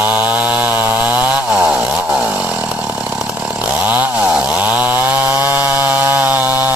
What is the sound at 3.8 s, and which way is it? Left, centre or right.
Chainsaw, right.